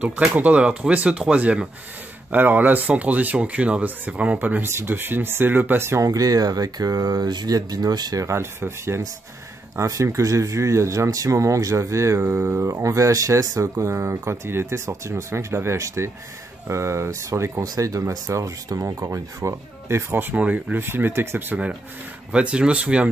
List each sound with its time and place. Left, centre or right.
0.0 s speech: centre; by 6.0 s right
6.0 s speech: right
8.3 s speech: right
20.3 s speech: centre
20.7 s speech: right
22.3 s speech: centre